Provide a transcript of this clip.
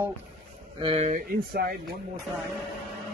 Inside one more time.